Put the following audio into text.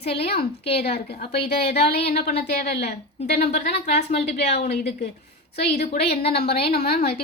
சைட்லையும் K தான் இருக்குது. அப்போ இதை எதாலையும் என்ன பண்ண தேவையில்லை. இந்த நம்பர் தானே கிராஸ் மல்டிப்ளை ஆகணும் இதுக்கு. ஸோ இது கூட எந்த நம்பரையும் நம்ம மல்டி.